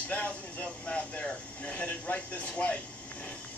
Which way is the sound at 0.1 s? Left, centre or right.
Left.